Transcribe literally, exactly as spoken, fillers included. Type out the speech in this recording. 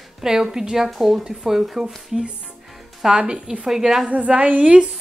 Pra eu pedir a conta, e foi o que eu fiz, sabe? E foi graças a isso.